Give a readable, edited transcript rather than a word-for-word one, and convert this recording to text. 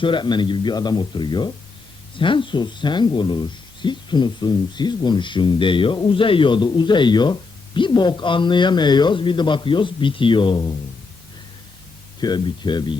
Öğretmeni gibi bir adam oturuyor. Sen sus, sen konuş, siz tunusun, siz konuşun diyor. Uzayıyordu, uzayıyor. Bir bok anlayamıyoruz, bir de bakıyoruz bitiyor. Tövbe tövbe.